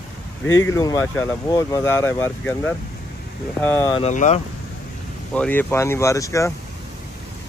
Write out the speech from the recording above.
भीग लूँ माशाल्लाह, बहुत मज़ा आ रहा है बारिश के अंदर, सुभान अल्लाह। और ये पानी बारिश का।